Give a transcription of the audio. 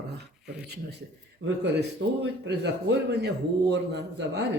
Коричневий використовують при захворюванні горла, заварюють.